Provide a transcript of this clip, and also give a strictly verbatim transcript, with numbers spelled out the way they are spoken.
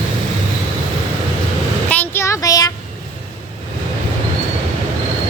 Thank you. હા ભૈયા.